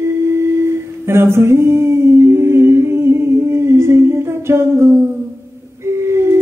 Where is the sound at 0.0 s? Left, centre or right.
Right.